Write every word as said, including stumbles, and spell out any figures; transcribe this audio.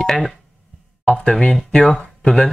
End of the video to learn.